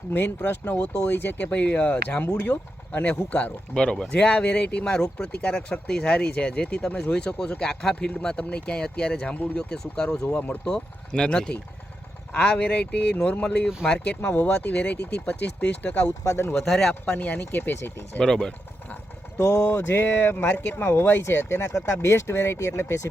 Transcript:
Main પ્રશ્ન હોતો હોય છે કે ભાઈ જાંબુડિયો અને હુકારો. જે આ વેરાયટીમાં રોગપ્રતિકારક શક્તિ સારી છે, જેથી તમે જોઈ શકો છો કે આખા ફિલ્ડમાં તમને ક્યાંય અત્યારે જાંબુડિયો કે સુકારો જોવા મળતો નથી. આ વેરાયટી નોર્મલી માર્કેટમાં વવાતી વેરાયટીથી 25-30% ઉત્પાદન વધારે આપવાની આની કેપેસિટી છે. હા, તો જે માર્કેટમાં વવાય છે તેના કરતાં બેસ્ટ વેરાયટી એટલે.